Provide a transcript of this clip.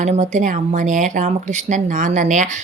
భానుమతిని అమ్మనే, రామకృష్ణ నాన్ననే.